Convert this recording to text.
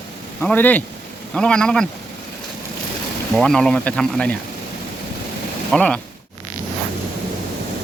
นั่งลงดีๆนั่งลงกันนั่งลงกัน บอกว่านอนลงมันไปทำอะไรเนี่ย พอแล้วเหรอ?